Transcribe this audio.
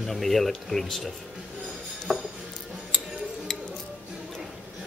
Not me, I like the green stuff.